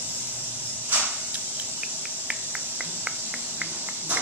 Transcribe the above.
(no speech)